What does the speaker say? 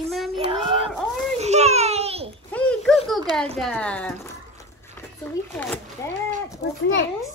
Mommy, where are you? Hey! Hey, Goo Goo Gaga. So we have that. What's next?